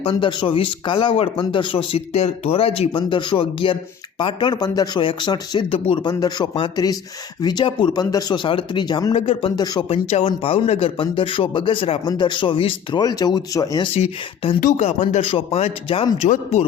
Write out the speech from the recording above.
1520, Kalavad 1570, Dhoraji 1511, Patan 1561, Siddhpur 1535, Vijapur 1537, Jamnagar 1555, Bhavnagar 1500, Bagasara 1520, Dhrol 1480, Dhandhuka 1505, Jam Jodhpur.